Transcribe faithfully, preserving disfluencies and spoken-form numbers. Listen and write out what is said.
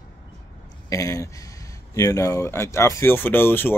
And, you know, I, I feel for those who